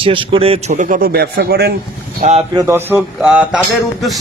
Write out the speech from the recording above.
বিশেষ করে ছোটখাটো ব্যবসা করেন প্রিয় দর্শক, তাদের উদ্দেশ্যে।